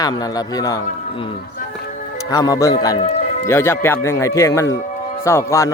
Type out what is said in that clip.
ามนั่นล่ะพี่น้อง เฮามาเบิ่งกัน เดี๋ยวจักแป๊บหนึ่งให้เพลงมันเซาก่อน